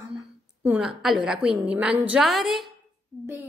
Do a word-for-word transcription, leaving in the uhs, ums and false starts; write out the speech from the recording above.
Una. Allora, quindi mangiare Bene.